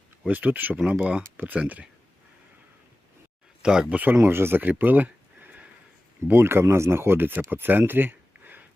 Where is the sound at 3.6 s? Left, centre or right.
Centre.